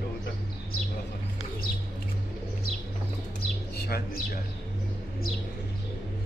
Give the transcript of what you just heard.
कबूतर थोड़ा सा शायद नीचे आए।